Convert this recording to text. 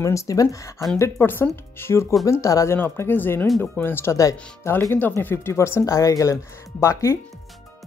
নেবেন, 100% শিওর করবেন তারা যেন আপনাকে জেনুইন ডকুমেন্টসটা দেয়, তাহলে কিন্তু আপনি 50% আগায় গেলেন। বাকি